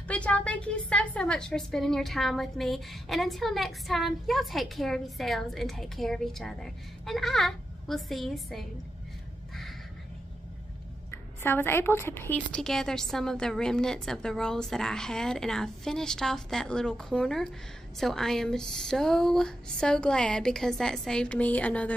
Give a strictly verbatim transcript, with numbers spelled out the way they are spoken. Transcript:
But y'all, thank you so, so much for spending your time with me. And until next time, y'all take care of yourselves and take care of each other. And I will see you soon. Bye. So I was able to piece together some of the remnants of the rolls that I had, and I finished off that little corner. So I am so, so glad because that saved me another